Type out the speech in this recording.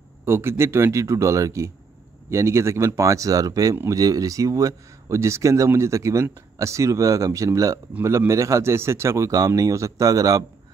वो कितने $22 की, यानी कि तकरीबन 5,000 रुपये मुझे रिसीव हुए और जिसके अंदर मुझे तकरीबन 80 रुपये का कमीशन मिला। मतलब मेरे ख़्याल से इससे अच्छा कोई काम नहीं हो सकता। अगर आप।